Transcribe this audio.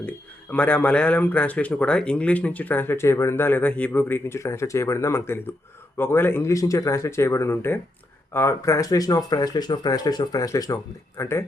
మరి ఆ మలయాళం ట్రాన్స్లేషన్ కూడా ఇంగ్లీష్ నుంచి ట్రాన్స్లేట్ చేయబడిందా లేదా హీబ్రూ గ్రీక్ నుంచి ట్రాన్స్లేట్ చేయబడిందా మనకు తెలియదు. ఒకవేళ ఇంగ్లీష్ నుంచి ట్రాన్స్లేట్ చేయబడి ఉంటే translation of translation of translation of translation అవుతుంది. అంటే.